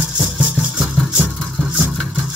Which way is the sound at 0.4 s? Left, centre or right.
Centre.